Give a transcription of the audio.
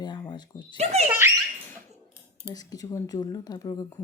আওয়াজ করছে। বেশ কিছুক্ষণ চললো, তারপর ওকে ঘুম।